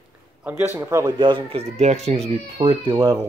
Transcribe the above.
I'm guessing it probably doesn't because the deck seems to be pretty level.